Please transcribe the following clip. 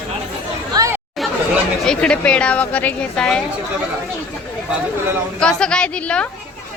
इकडे पेढा वगैरे घेत आहे. कसं काय दिलं?